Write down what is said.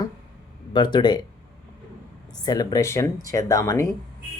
Birthday celebration చేద్దామని.